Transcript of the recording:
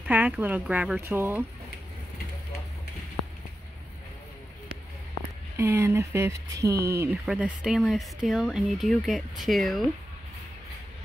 Pack, little grabber tool. And 15 for the stainless steel, and you do get two.